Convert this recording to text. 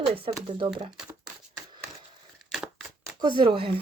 І все буде добре. Козироги.